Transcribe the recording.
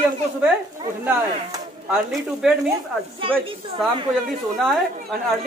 हमको सुबह उठना है। Early to bed means सुबह शाम को जल्दी सोना है एंड अर्ली।